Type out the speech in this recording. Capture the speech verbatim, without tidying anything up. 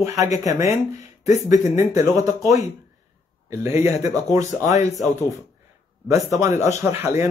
حاجة كمان تثبت ان انت لغتك قوية، اللي هي هتبقى كورس IELTS أو TOEFL. بس طبعا الأشهر حاليا.